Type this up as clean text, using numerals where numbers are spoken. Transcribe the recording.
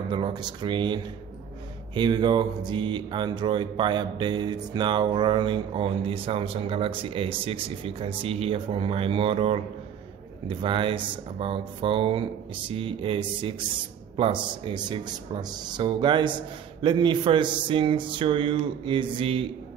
The lock screen. Here we go, the Android Pie update now running on the Samsung Galaxy A6. If you can see here from my model device about phone, you see A6 Plus, A6 Plus. So guys, let me first thing show you is the